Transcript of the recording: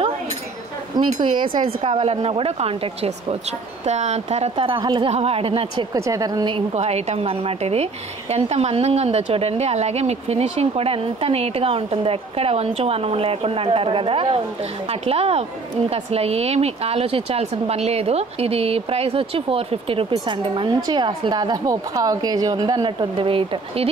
మీకు ఏ సైజు కావాలన్నా కూడా కాంటాక్ట్ చేసుకోవచ్చు. తరతరాలుగా వాడిన చెక్కు చెదరని ఇంకో ఐటమ్ అనమాట ఇది. ఎంత మందంగా ఉందో చూడండి. అలాగే మీకు ఫినిషింగ్ కూడా ఎంత నీట్గా ఉంటుందో, ఎక్కడ వంచు వనం లేకుండా అంటారు కదా, అట్లా ఇంకా అసలు ఏమి ఆలోచించాల్సిన పని లేదు. ఇది ప్రైస్ వచ్చి 450 రూపీస్ అండి. మంచి అసలు దాదాపు పావు కేజీ ఉంది అన్నట్టు ఉంది వెయిట్. ఇది.